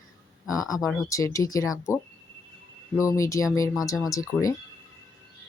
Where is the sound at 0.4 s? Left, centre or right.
Centre.